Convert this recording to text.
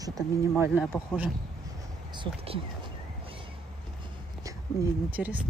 Что-то минимальное, похоже. Сутки. Мне интересно.